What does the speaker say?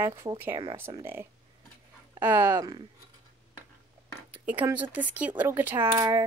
Actual camera someday. It comes with this cute little guitar.